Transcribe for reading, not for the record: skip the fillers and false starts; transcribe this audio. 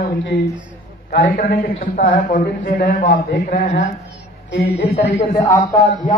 उनकी कार्य करने की क्षमता है, पोटेंशियल है, वो आप देख रहे हैं कि जिस तरीके से आपका दिया।